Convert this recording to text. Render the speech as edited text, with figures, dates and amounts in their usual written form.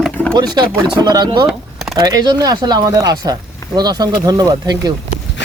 পরিষ্কার পরিচ্ছন্ন রাখবো। এই জন্যই আসলে আমাদের আশা। তোমাকে অসংখ্য ধন্যবাদ, thank you.